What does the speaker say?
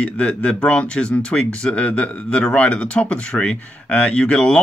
The branches and twigs that are right at the top of the tree, you get a lot.